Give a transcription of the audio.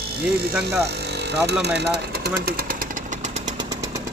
ఏ విధంగా ప్రాబ్లం అయినా ఎటువంటి.